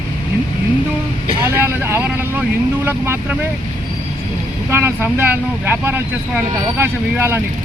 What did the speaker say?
హిందూ ఆలయాల ఆవరణలో హిందువులకు మాత్రమే దుకాణాల సముదాయాలను వ్యాపారాలు చేసుకోవడానికి అవకాశం ఇవ్వాలని.